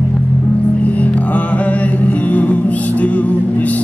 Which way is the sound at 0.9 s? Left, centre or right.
Left.